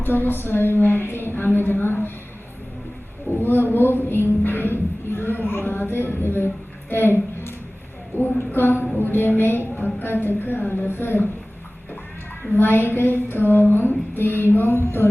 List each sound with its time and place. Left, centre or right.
0.0 s a woman's voice: left
3.3 s music: left
6.9 s a sound: left
9.0 s a woman's voice: left
12.5 s a woman's voice: left